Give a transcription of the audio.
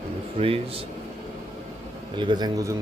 Fridge. अहिले गज्याङ गुजुङ।